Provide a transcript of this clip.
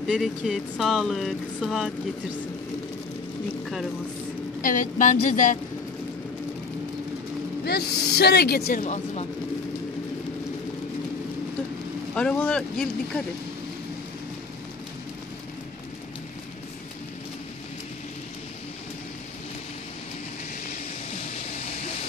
Bereket, sağlık, sıhhat getirsin. İlk karımız. Evet, bence de. Ve şöyle geçelim o zaman. Dur. Arabalara gel, dikkat et.